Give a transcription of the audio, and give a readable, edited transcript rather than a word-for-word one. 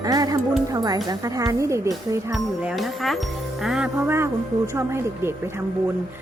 ทำบุญถวายสังฆทานนี่เด็กๆเคยทำอยู่แล้วนะคะ เพราะว่าคุณครูชอบให้เด็กๆไปทำบุญ